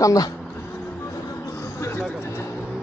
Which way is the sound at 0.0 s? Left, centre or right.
Left.